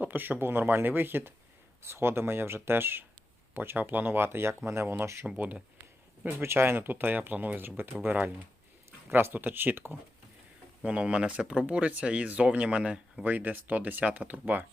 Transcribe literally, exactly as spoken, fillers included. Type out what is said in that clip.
Тобто, щоб був нормальний вихід, сходами я вже теж почав планувати, як в мене воно що буде. Ну і, звичайно, тут я планую зробити вбиральню. Якраз тут чітко воно в мене все пробуриться, і ззовні в мене вийде сто десята труба.